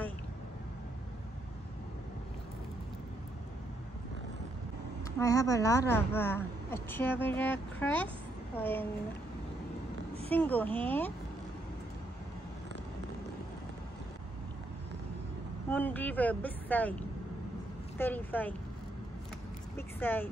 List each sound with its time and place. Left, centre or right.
5.2 s speech: centre
10.3 s speech: centre
15.7 s speech: centre
17.9 s speech: centre
20.0 s speech: centre